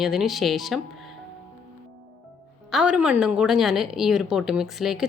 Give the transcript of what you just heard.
അതിന് ശേഷം ആ ഒരു മണ്ണും കൂടെ ഞാൻ ഈ ഒരു പോട്ടി മിക്സിലേക്ക്